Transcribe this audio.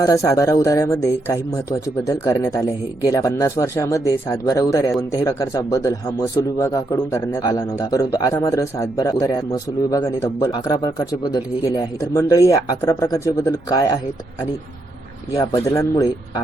आता सातबारा उतार्यामध्ये काही महत्त्वाचे बदल करण्यात आले आहे. गेल्या 50 वर्षामध्ये सातबारा उतार्यात कोणत्याही प्रकारचा बदल हा महसूल विभागाकडून करण्यात आला नव्हता, परंतु आता मात्र सातबारा उतार्यात महसूल विभागाने तब्बल 11 प्रकारचे बदल हे केले आहे. तर मंडळी, या 11 प्रकारचे बदल काय आहेत आणि या बदलांमुळे